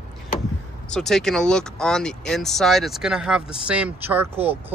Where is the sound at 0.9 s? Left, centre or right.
Centre.